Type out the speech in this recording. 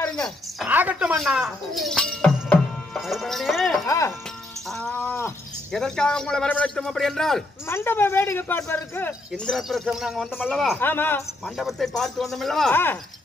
ஆகட்டும் அண்ணா. எதற்காக உங்களை வரவழைத்தோம் அப்படி என்றால் மண்டப வேடிக்கை பார்ப்பதற்கு. இந்திரபிரஸ்தம் நாங்க வந்தோம் அல்லவா? ஆமா. மண்டபத்தை பார்த்து வந்தோம் அல்லவா?